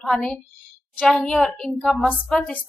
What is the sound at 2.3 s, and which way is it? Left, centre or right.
Speech, centre.